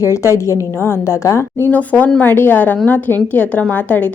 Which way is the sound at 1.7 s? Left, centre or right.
Centre.